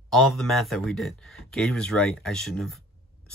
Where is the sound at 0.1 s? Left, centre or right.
Centre.